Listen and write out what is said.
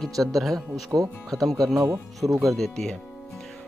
की चादर है उसको ख़त्म करना वो शुरू कर देती है।